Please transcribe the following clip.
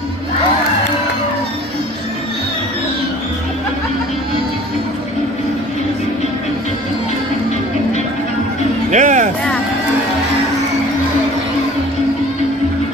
Yeah.